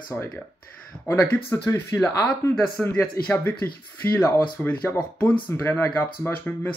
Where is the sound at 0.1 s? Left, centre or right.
Left.